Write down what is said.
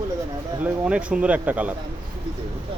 আসলে অনেক সুন্দর একটা কালার।